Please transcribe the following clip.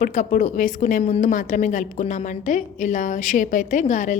అప్పటికప్పుడు వేసుకునే ముందు మాత్రమే కలుపుకున్నామంటే ఇలా షేప్ అయితే గారెలు.